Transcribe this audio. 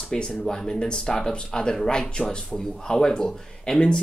Fast-paced environment, then startups are the right choice for you. However, MNC.